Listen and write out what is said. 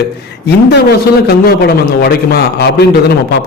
இந்த வசூலை கங்குவா படம் அங்கே உடைக்குமா அப்படின்றத நம்ம பார்ப்போம்.